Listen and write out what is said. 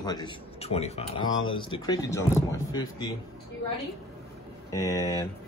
$125. The Cricut joint is $150. You ready? And